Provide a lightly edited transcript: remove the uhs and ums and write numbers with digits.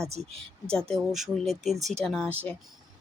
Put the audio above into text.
ভাজি, যাতে ওর শরীরে তেল ছিটা না আসে।